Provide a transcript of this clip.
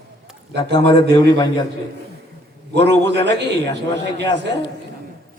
ধাক্কা মারে দেউরি ভাঙ্গাচ্ছে। গরু বুঝে নাকি আশেপাশে কে আছে?